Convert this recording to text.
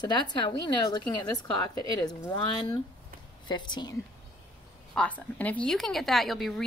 So that's how we know, looking at this clock, that it is 1:15. Awesome. And if you can get that, you'll be